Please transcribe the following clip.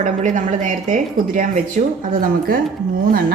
കുടംപുളി നമ്മൾ നേരത്തെ കുതിരാൻ വെച്ചു. അത് നമുക്ക് 3 എണ്ണം.